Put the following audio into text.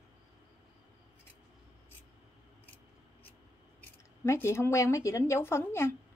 Mấy chị không quen mấy chị đánh dấu phấn nha.